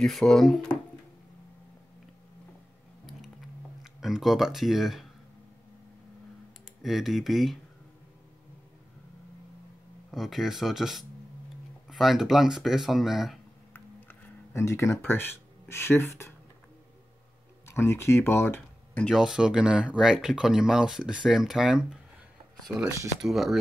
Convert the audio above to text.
Your phone and go back to your ADB. Okay, so just find a blank space on there and you're going to press shift on your keyboard, and you're also going to right click on your mouse at the same time. So let's just do that real.